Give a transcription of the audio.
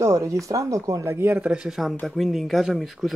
Sto registrando con la Gear 360, quindi in caso mi scuso.